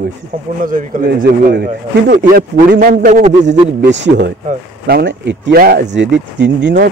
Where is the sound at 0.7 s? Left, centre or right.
Right.